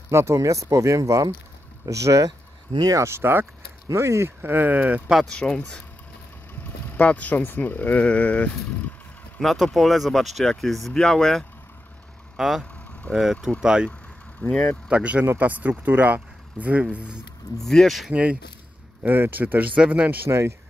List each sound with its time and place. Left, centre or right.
0.1 s speech: right
3.0 s speech: right
5.3 s speech: centre
6.9 s speech: left
9.4 s speech: centre
12.4 s speech: centre
14.4 s speech: left
14.9 s speech: centre
17.6 s speech: centre
18.1 s speech: centre
19.0 s speech: right
20.2 s speech: right